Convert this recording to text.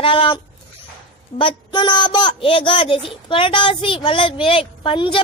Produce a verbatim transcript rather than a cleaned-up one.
வரலாம். பத்மநாபா ஏகாதசி, புரட்டாசி வளர்பிறை பஞ்ச.